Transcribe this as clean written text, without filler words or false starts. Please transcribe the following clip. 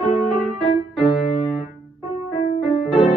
(no speech)